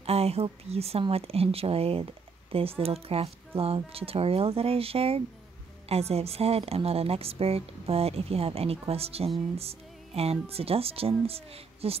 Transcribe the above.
I hope you somewhat enjoyed this little craft blog tutorial that I shared. As I've said, I'm not an expert, but if you have any questions and suggestions, just